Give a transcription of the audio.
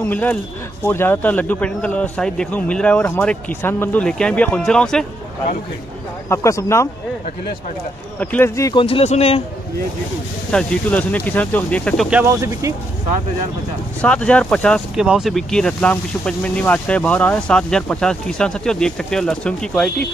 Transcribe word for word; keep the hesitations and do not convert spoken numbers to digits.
मिल रहा है और ज़्यादातर लड्डू पैटर्न का साइज देखने को मिल रहा है। और हमारे किसान बंधु लेके आए भैया कौन से गांव से? आपका शुभ नाम? अखिलेश पाटीदार। अखिलेश जी, कौन सी लहसुन है? ये जी टू। अच्छा, जी टू लहसुन है। किसान तो देख सकते हो क्या भाव से बिकी? सात हजार पचास। सात हजार पचास के भाव से बिकी रतलाम कृषि उपज मंडी में आज का ये भाव रहा है सात हजार पचास। किसान साथियों देख सकते हो लहसुन की क्वालिटी।